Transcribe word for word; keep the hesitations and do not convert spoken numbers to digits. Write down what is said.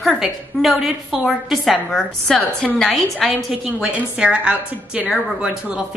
Perfect. Noted for December. So tonight I am taking Whit and Sarah out to dinner. We're going to a little